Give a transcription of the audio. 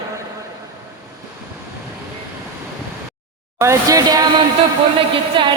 Kolachi dam ಅಂತೂ full ಗಿಚ್ಚ.